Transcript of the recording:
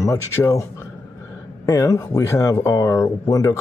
Much, Joe. And we have our window.